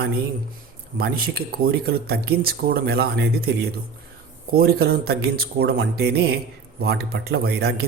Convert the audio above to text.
కానీ మనిషికి కోరికలు తగ్గించుకోవడం ఎలా అనేది తెలియదు. కోరికలను తగ్గించుకోవడం అంటేనే వాటి పట్ల వైరాగ్యం.